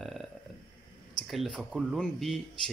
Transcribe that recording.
تكلف كل بشيء.